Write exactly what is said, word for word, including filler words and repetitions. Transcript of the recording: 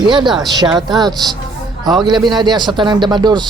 Liada, shoutouts. O gilabi na diha sa tanang damador.